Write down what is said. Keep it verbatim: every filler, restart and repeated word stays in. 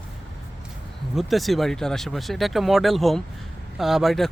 ঘুরতেছি বাড়িটার আশেপাশে। এটা একটা মডেল হোম। বাড়িটা।